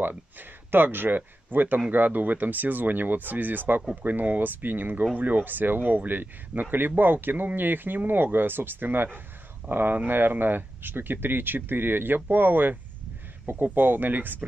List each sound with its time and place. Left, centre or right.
0.0 s speech: right